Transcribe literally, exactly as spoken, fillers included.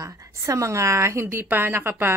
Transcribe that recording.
Sa mga hindi pa nakapag